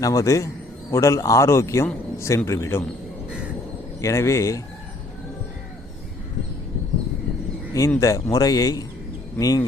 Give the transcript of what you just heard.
நமது உடல் ஆரோக்கியம் சென்றுவிடும். எனவே இந்த முறையை நீங்கள்.